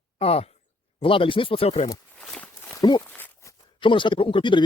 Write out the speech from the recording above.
А влада, лісництво — це окремо. Тому, що можна сказати про укропідорів?